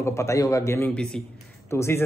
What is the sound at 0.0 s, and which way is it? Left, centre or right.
A man's voice, centre.